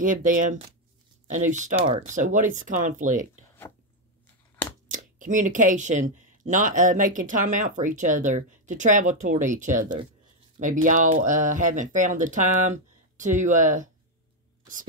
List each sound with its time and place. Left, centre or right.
0.0 s speech: right
4.9 s speech: right